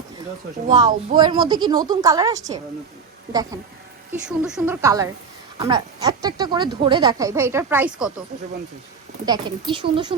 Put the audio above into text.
Wow, বইয়ের মধ্যে কি নতুন কালার আসছে? দেখেন কি সুন্দর সুন্দর কালার, আমরা একটা একটা করে ধরে দেখাই। ভাই, এটার প্রাইস কত? 650। দেখেন কি সুন্দর সুন্দর।